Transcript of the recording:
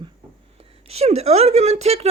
Şimdi örgümün tekrar